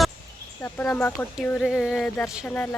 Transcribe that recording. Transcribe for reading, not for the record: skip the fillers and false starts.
അപ്പോൾ നമ്മ കൊട്ടിയൂർ ദർശനമെല്ലാം.